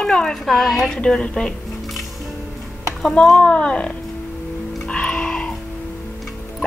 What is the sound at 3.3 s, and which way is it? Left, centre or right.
Speech, centre.